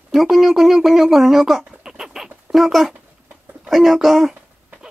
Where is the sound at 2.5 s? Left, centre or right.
Centre.